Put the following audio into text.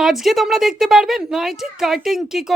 আজকে তোমরা দেখতে পারবে নাইটি কাটিং কি।